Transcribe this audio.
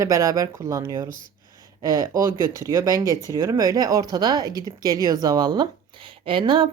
Beraber kullanıyoruz. O götürüyor, ben getiriyorum. Öyle ortada gidip geliyor zavallım. Ne